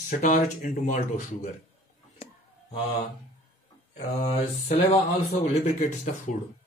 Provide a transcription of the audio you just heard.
Starch into maltose sugar. Saliva also lubricates the food.